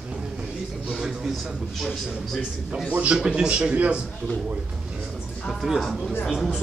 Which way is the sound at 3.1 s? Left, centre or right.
Centre.